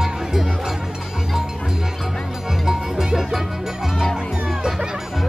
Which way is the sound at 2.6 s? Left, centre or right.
Centre.